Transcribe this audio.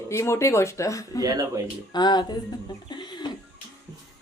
ही मोठी गोष्ट. यायला पाहिजे. हा, तेच.